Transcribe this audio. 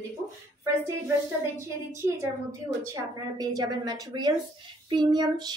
দিব। ফার্স্ট এই ড্রেসটা দেখিয়ে দিচ্ছি। এটার মধ্যে হচ্ছে আপনারা পেয়ে যাবেন ম্যাটেরিয়ালস প্রিমিয়াম।